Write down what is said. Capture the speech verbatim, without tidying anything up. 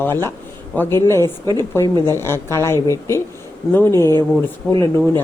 ఒక గిన్నెలో వేసుకొని పొయ్యి మీద కళాయి పెట్టి నూనె మూడు స్పూన్ల నూనె.